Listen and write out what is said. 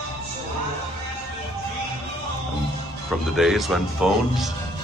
And from the days when phones